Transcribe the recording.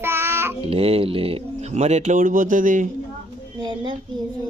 లే లే. మరి ఎట్లా ఊడిపోతుంది?